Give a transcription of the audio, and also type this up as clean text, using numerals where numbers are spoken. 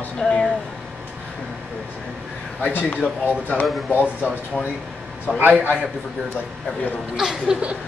Beard. I change it up all the time. I've been bald since I was 20, so I have different beards like every other week. Dude.